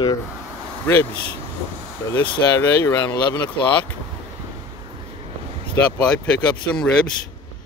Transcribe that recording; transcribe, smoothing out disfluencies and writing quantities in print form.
Ribs. So this Saturday around 11 o'clock, stop by, pick up some ribs.